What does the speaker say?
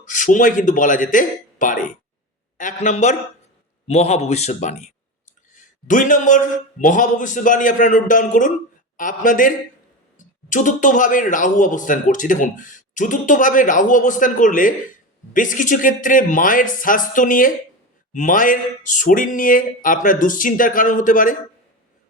সময় কিন্তু বলা যেতে পারে। 1 নম্বর মহাভবিষ্যৎবাণী। 2 নম্বর মহাভবিষ্যৎবাণী আপনারা নোট ডাউন করুন, আপনাদের চতুর্থভাবে রাহু অবস্থান করছে। দেখুন, চতুর্থভাবে রাহু অবস্থান করলে বেশ কিছু ক্ষেত্রে মায়ের স্বাস্থ্য নিয়ে, মায়ের শরীর নিয়ে আপনার দুশ্চিন্তার কারণ হতে পারে।